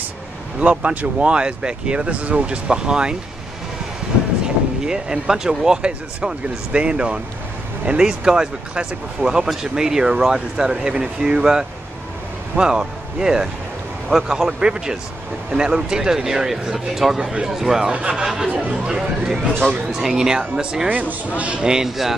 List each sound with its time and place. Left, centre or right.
0.6 s speech: right
4.8 s speech: centre
17.2 s speech: centre
17.9 s speech: right
18.2 s speech: centre
20.9 s speech: right
21.4 s speech: right
21.6 s speech: centre